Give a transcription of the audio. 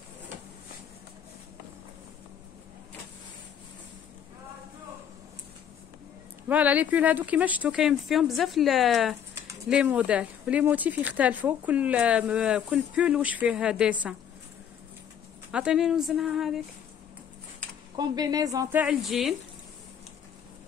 Voilà les pulls هادو كيما شفتو كاين فيهم بزاف les modèles و les motifs يختلفوا، كل pull واش فيه dessin. عطيني نوزنها هذيك combinaison تاع الجين.